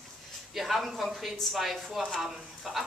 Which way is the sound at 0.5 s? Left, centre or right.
Centre.